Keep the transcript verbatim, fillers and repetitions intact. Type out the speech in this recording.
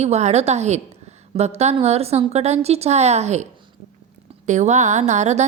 वाढत आहेत. भक्तांवर संकटांची छाया आहे. तेव्हा नारदांनी.